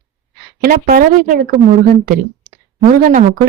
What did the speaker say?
ஏன்னா பறவைகளுக்கு முருகன் தெரியும். முருகன் நமக்குள்.